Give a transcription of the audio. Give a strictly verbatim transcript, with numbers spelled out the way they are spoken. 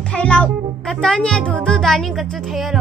Thei lo ka ta nia du du danin ka chu thei lo.